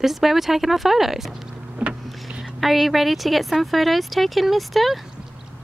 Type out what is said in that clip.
This is where we're taking our photos. Are you ready to get some photos taken, mister?